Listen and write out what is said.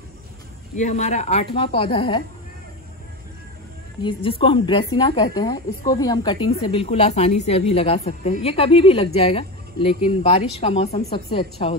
ये हमारा 8वां पौधा है, जिसको हम ड्रेसिना कहते हैं। इसको भी हम कटिंग से बिल्कुल आसानी से अभी लगा सकते हैं। ये कभी भी लग जाएगा, लेकिन बारिश का मौसम सबसे अच्छा होता है।